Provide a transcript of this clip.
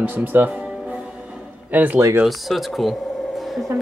Some stuff. And it's Legos, so it's cool.